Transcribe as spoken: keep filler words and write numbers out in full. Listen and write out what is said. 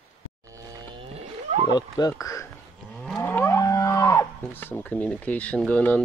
Walk back. There's some communication going on.